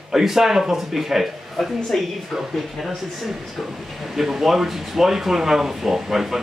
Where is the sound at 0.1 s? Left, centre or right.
Centre.